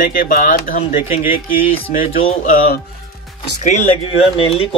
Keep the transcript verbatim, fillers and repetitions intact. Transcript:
के बाद हम देखेंगे कि इसमें जो स्क्रीन लगी हुई है मेनली।